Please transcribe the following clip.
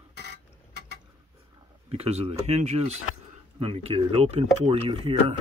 Because of the hinges, let me get it open for you here.